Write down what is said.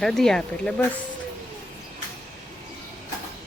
હજી આપે એટલે બસ.